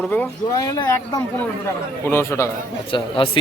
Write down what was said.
পড়বে গো? জোড়া নিলে একদম 1500 টাকা। 1500 টাকা। আচ্ছা, আর।